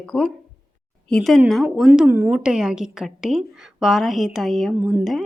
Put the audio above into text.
ಇದನ್ನು ಒಂದು ಮೂಟೆಯಾಗಿ ಕಟ್ಟಿ ವಾರಾಹಿ ತಾಯಿಯ ಮುಂದೆ.